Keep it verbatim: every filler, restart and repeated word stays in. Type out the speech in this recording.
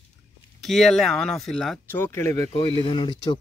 ಕೀಯಲ್ಲೇ on off ಇಲ್ಲ, ಚೋಕ್ ಎಳಿಬೇಕು. ಇಲ್ಲಿದೆ ನೋಡಿ ಚೋಕ್.